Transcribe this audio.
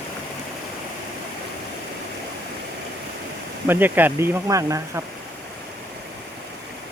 บรรยากาศดีมากๆนะครับ